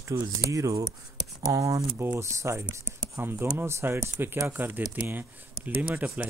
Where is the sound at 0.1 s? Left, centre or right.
Right.